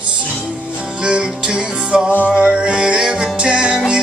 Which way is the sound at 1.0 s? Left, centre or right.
Centre.